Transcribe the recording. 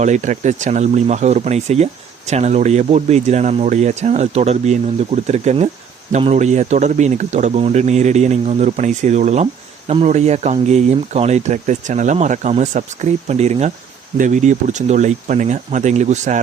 காலை tractor channel மூலியமாக விற்பனை செய்ய சேனலுடைய போர்ட் பேஜில் நம்மளுடைய சேனல் தொடர்பு எண் வந்து கொடுத்துருக்கேங்க. நம்மளுடைய தொடர்பு எண்ணுக்கு தொடர்பு கொண்டு நேரடியாக நீங்கள் வந்து விற்பனை செய்து கொள்ளலாம். நம்மளுடைய காங்கேயம் காலை டிராக்டர்ஸ் சேனலை மறக்காமல் சப்ஸ்கிரைப் பண்ணிடுங்க. இந்த வீடியோ பிடிச்சிருந்தோ லைக் பண்ணுங்கள், மற்றவங்களுக்கும் ஷேர்.